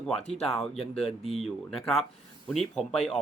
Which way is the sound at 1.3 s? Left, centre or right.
Centre.